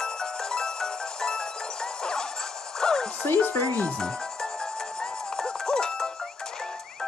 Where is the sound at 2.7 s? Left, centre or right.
Centre.